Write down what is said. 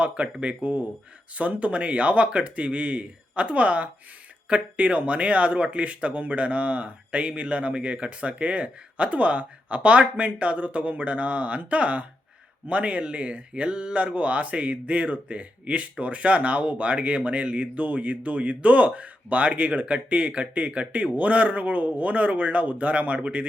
ಕಟ್ಟಬೇಕು, ಸ್ವಂತ ಮನೆ ಯಾವಾಗ ಕಟ್ತೀವಿ, ಅಥವಾ ಕಟ್ಟಿರೋ ಮನೆ ಆದರೂ ಅಟ್ಲೀಸ್ಟ್ ತಗೊಂಬಿಡೋಣ, ಟೈಮ್ ಇಲ್ಲ ನಮಗೆ ಕಟ್ಸೋಕ್ಕೆ, ಅಥವಾ ಅಪಾರ್ಟ್ಮೆಂಟ್ ಆದರೂ ತೊಗೊಂಬಿಡೋಣ ಅಂತ ಮನೆಯಲ್ಲಿ ಎಲ್ಲರಿಗೂ ಆಸೆ ಇದ್ದೇ ಇರುತ್ತೆ. ಇಷ್ಟು ವರ್ಷ ನಾವು ಬಾಡಿಗೆ ಮನೆಯಲ್ಲಿ ಇದ್ದು ಇದ್ದು ಇದ್ದು ಬಾಡಿಗೆಗಳು ಕಟ್ಟಿ ಕಟ್ಟಿ ಕಟ್ಟಿ ಓನರುಗಳನ್ನ ಉದ್ಧಾರ ಮಾಡಿಬಿಟ್ಟಿದ್ದೀವಿ.